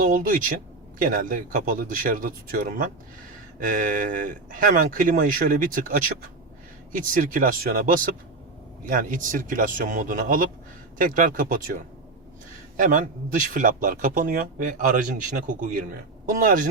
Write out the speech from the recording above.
Olduğu için genelde kapalı, dışarıda tutuyorum ben. Hemen klimayı şöyle bir tık açıp iç sirkülasyona basıp, yani iç sirkülasyon moduna alıp tekrar kapatıyorum. Hemen dış flaplar kapanıyor ve aracın içine koku girmiyor. Bunun haricinde